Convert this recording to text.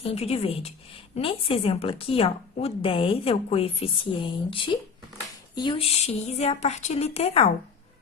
De verde. Nesse exemplo aqui, ó, o 10 é o coeficiente e o x é a parte literal.